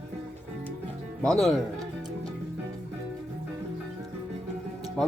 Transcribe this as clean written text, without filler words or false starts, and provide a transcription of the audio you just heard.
마늘.